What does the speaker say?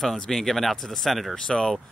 Phones being given out to the senator. So